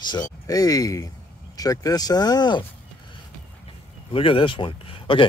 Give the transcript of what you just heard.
So, hey, check this out. Look at this one. Okay.